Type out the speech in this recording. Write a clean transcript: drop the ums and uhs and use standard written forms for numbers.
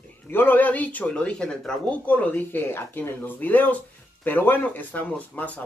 Yo lo había dicho y lo dije en el Trabuco, lo dije aquí en los videos, pero bueno, estamos más a